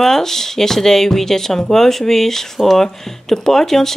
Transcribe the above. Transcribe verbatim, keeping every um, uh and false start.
Us. Yesterday we did some groceries for the party on.